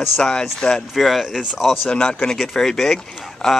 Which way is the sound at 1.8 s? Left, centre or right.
Centre.